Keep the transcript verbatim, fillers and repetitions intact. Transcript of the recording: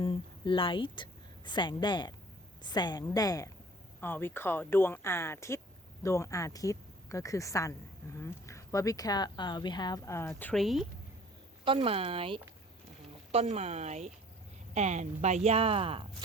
Light แสงแดด แสงแดด or we call ดวงอาทิตย์ ดวงอาทิตย์ก็คือ sun อือฮึ What we can uh, we have a tree ต้นไม้อือฮึต้นไม้ and ใบหญ้า